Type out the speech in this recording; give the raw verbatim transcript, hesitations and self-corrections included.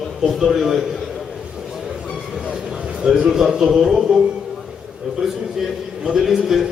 Повторили результат того року. Присутні моделісти.